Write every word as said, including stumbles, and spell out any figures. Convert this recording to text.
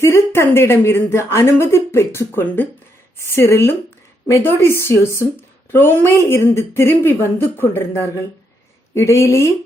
திருத்தந்தையிடம் இருந்து அனுமதி பெற்றுக்கொண்டு சிறிலும் மெதோடிசியோஸும் ரோமையில் இருந்து திரும்பி வந்து கொண்டிருந்தார்கள். இடையிலேயே.